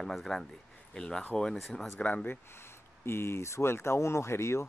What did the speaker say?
El más grande, el más joven es el más grande, y suelta un ojerío.